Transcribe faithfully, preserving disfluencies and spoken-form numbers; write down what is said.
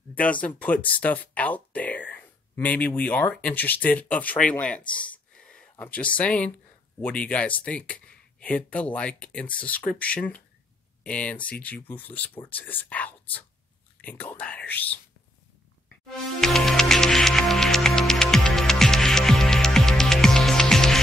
Doesn't put stuff out there. Maybe we are interested of Trey Lance. I'm just saying, what do you guys think? Hit the like and subscription. And C G Ruthless Sports is out. And go Niners.